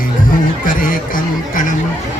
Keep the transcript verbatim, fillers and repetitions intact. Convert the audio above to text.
करे कंकणम।